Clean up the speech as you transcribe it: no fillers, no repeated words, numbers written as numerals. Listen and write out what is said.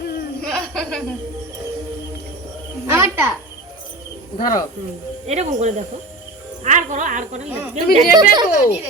আমারটা। ধরো। এরকম করে দেখো, আর করো, আর করো। তুমি নেবে তো।